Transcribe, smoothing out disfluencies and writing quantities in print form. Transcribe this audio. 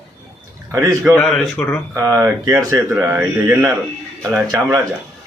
ಹರೀಶ್ ಗೌಡ. ಯಾರು ಹರೀಶ್ ಗೌಡ್ರು? KRC ಹತ್ರ ಇದು NR ಅಲ್ಲ, ಚಾಮರಾಜ.